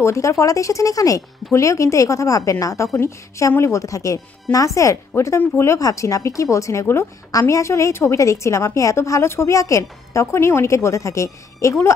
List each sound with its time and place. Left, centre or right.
0.0 s a woman's voice: left